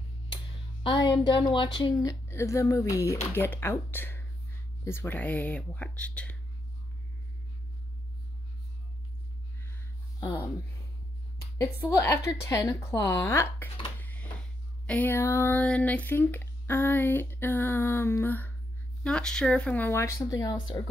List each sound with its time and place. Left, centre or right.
0.8 s speech: centre
11.5 s speech: centre
13.9 s a sound: centre
14.9 s speech: centre